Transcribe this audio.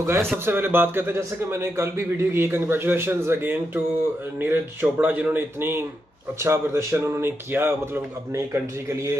तो गाइस सबसे पहले बात करते हैं, जैसे कि मैंने कल भी वीडियो की, congratulations again to Neeraj Chopra, जिन्होंने इतनी अच्छा प्रदर्शन उन्होंने किया मतलब अपनी कंट्री के लिए।